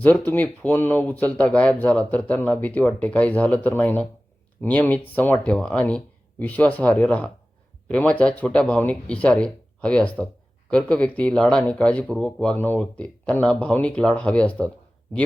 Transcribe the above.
जर तुम्ही फोन न उचलता गायब झाला तर त्यांना भीती वाटते, काही झालं तर नाही ना? नियमित संवाद ठेवा आणि विश्वासार्ह राहा. प्रेमाच्या छोट्या भावनिक इशारे हवे असतात. कर्क व्यक्ती लाडाने काळजीपूर्वक वागणं ओळखते. त्यांना भावनिक लाड हवे असतात.